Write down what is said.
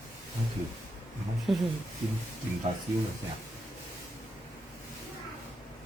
มันถือ กินปลาซิวแล้วแซ่บ